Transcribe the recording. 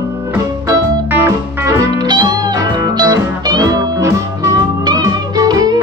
(no speech)